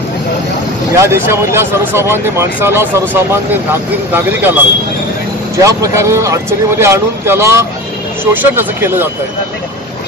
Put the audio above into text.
या देशामधल्या सर्वसामान्य माणसाला, सर्वसामान्य नागरिकाला ज्या प्रकारे अडचणीमध्ये आणून त्याला शोषण त्याचं केलं जात आहे.